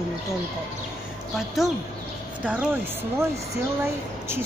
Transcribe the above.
Тонко. Потом второй слой сделай.